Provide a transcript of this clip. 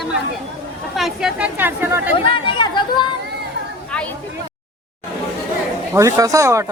500 400 वाटा. म्हणजे कसा आहे वाटा?